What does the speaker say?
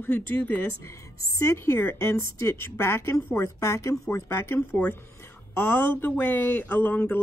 Who do this sit here and stitch back and forth, back and forth, back and forth, all the way along the